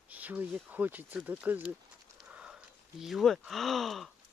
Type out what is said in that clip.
Йой, як хочеться до кози. Йой.